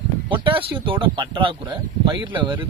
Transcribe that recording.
பொட்டாசியத்தோட பற்றாக்குறை பயிர்ல வருது.